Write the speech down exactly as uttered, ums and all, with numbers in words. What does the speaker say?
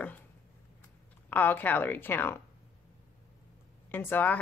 All calorie count. And so I